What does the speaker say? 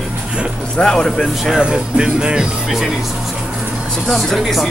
Because that would have been terrible. Been there. Sometimes I talk.